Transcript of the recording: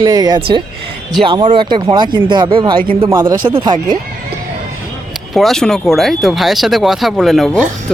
লেগে গেছে যে আমারও একটা ঘোড়া কিনতে হবে। ভাই কিন্তু মাদ্রাসাতে থাকে, পড়াশুনো করায়, তো ভাইয়ের সাথে কথা বলে নেবো। তো।